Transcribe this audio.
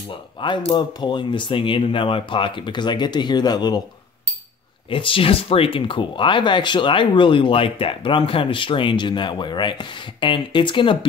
Love. I love pulling this thing in and out of my pocket because I get to hear that little, it's just freaking cool. I really like that, but I'm kind of strange in that way, right? And it's going to